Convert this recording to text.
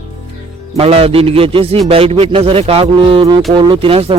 మళ్ళీ దీనికి వచ్చేసి బయట పెట్టినా సరే కాకులు కోళ్ళు తినేస్తూ.